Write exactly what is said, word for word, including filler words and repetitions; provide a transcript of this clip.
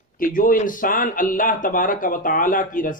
कि जो इंसान अल्लाह तबारक व तआला की रज़ा।